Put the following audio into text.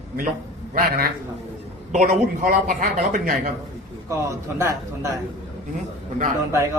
ในยกแรกนะ โดนอาวุธของเขาแล้วปะทะไปแล้วเป็นไงครับ ก็ทนได้ครับทนได้ อือฮึทนได้ โดนไปก็